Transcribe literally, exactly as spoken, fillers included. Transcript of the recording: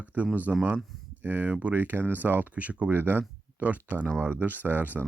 Baktığımız zaman e, burayı kendine sağ alt köşe kabul eden dört tane vardır sayarsanız.